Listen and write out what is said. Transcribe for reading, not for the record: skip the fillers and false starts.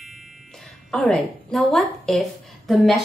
Alright, now what if the